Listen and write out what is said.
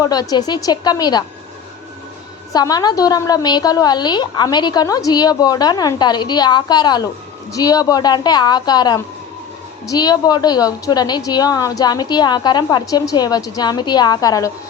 Board వచ్చేసి చెక్క మీద సమాన దూరంలో మేకలు అల్లి అమెరికను జియో బోర్డు అని అంటారు. ఇది ఆకారాలు. జియో బోర్డు అంటే ఆకారం. జియో బోర్డు చూడండి, జియో జామితీయ ఆకారం పరిచయం చేయవచ్చు. జామితీయ ఆకారాలు.